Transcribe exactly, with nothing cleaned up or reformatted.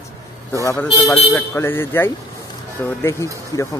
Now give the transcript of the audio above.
তো আপাতত বালুরঘাট কলেজে যাই, তো দেখি কীরকম।